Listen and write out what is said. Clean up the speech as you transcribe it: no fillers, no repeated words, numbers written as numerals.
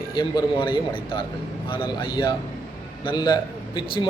எம்பெருமானையும் அழைத்தார்கள். ஆனால் ஐயா நல்ல பிச்சி.